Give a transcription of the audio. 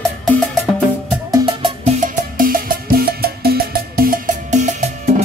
(no speech)